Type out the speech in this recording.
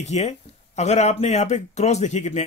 देखिए अगर आपने यहाँ पे क्रॉस देखिए कितने।